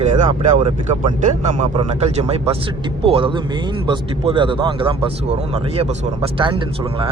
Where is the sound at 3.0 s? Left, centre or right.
Centre.